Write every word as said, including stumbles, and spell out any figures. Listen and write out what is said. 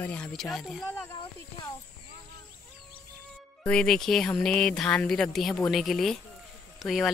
और यहाँ भी चढ़ा दिया। तो ये देखिए हमने धान भी रख दिए हैं बोने के लिए। तो ये वाले।